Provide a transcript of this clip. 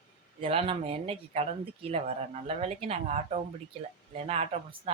இதெல்லாம் நம்ம என்னைக்கு கடந்து கீழே வர. நல்ல வேளைக்கு நாங்கள் ஆட்டோவும் பிடிக்கல. இல்லைன்னா ஆட்டோ பிடிச்சிருந்தா.